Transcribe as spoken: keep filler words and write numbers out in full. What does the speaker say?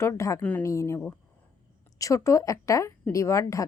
ঢাকনা নিয়ে নেব, ছোট একটা ডিবার ঢাকনা।